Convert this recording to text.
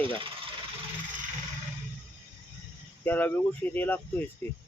का? त्याला बी उशीर लागतोयच की.